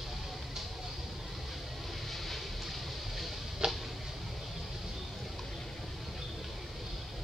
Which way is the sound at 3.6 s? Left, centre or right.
Right.